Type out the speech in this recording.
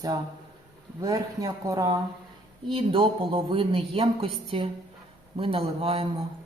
Ця верхня кора, і до половини ємкості ми наливаємо.